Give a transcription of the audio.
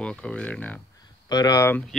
Walk over there now. But